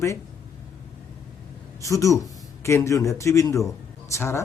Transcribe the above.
শুধু কেন্দ্রীয় নেতৃবৃন্দ ছাড়া।